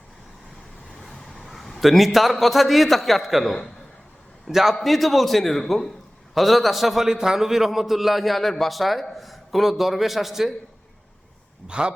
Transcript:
তো তার কথা দিয়ে তাকে আটকানো, যে আপনিই তো বলছেন এরকম। হযরত আশরাফ আলী থানভী রহমতুল্লাহ আলের বাসায় কোনো দরবেশ আসছে, ভাব।